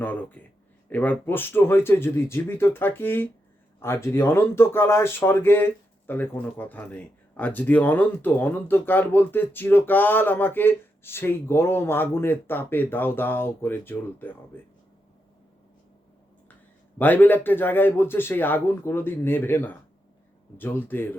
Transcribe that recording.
নরকে। এবার প্রশ্ন হয়েছে, যদি জীবিত থাকি আর যদি অনন্তকাল হয় স্বর্গে, তাহলে কোনো কথা নেই। আর যদি অনন্তকাল বলতে চিরকাল আমাকে সেই গরম আগুনের তাপে দাও দাও করে জ্বলতে হবে। বাইবেল একটা জায়গায় বলছে সেই আগুন কোনোদিন নেভে না, জ্বলতে।